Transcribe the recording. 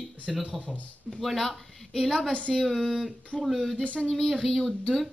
C'est notre enfance. Voilà. Et là, bah, c'est pour le dessin animé Rio 2.